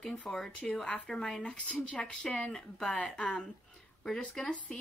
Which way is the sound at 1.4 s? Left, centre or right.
Left.